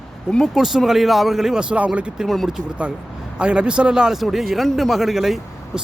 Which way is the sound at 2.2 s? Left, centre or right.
Centre.